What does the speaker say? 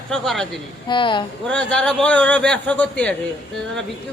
ব্যবসা করা জিনিস। হ্যাঁ। ওরা যারা বলে ওরা ব্যবসা করতে আসে, যারা বিক্রি।